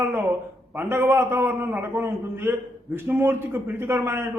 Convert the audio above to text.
పండగ వాతావరణం నెలకొని ఉంటుంది. విష్ణుమూర్తికి ప్రీతికరమైనటువంటి.